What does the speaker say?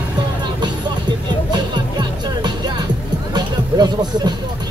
Biraz baskı.